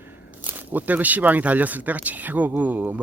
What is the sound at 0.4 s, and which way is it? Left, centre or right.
Speech, centre.